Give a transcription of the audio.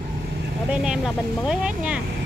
Ở bên em là bình mới hết nha.